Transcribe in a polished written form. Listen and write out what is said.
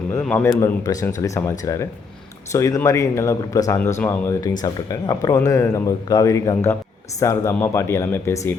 மாமியார் மருமக பிரச்சனைன்னு சொல்லி சமாளிச்சிடாரு. ஸோ இது மாதிரி நல்லா குரூப்பில் சந்தோஷமாக அவங்க ட்ரிங்க்ஸ் சாப்பிட்ருக்காங்க. அப்புறம் வந்து நம்ம காவேரி, கங்கா, சாரதா அம்மா, பாட்டி எல்லாமே பேசிக்கிட்டு.